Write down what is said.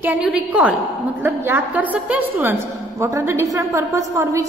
Can you recall? मतलब याद कर सकते हैं students, what are the different purpose for which